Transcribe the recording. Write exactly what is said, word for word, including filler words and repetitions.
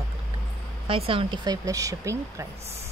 Five seventy five plus shipping price.